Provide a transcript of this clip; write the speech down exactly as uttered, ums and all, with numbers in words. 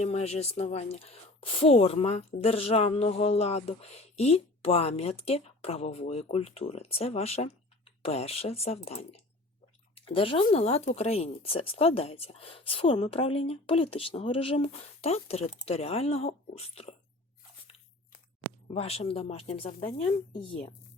Межі існування, форма державного ладу і пам'ятки правової культури. Це ваше перше завдання. Державний лад в Україні це складається з форми правління, політичного режиму та територіального устрою. Вашим домашнім завданням є.